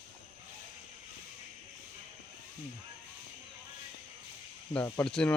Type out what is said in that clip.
പഠിച്ചു.